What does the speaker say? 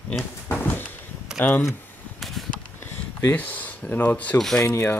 Yeah. This, an old Sylvania